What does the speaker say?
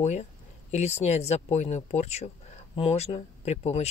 Или снять запойную порчу можно при помощи.